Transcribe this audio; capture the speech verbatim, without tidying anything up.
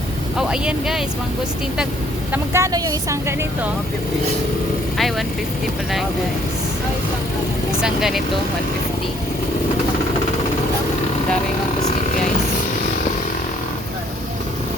Oh, ayan guys, mangosteen. Tag, ta magkano yung isang ganito? one fifty. Ay, one fifty pala guys. Isang ganito, one fifty. Daming mangosteen guys.